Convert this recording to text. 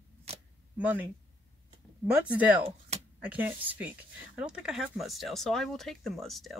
Money. Mudsdale. I can't speak. I don't think I have Mudsdale, so I will take the Mudsdale.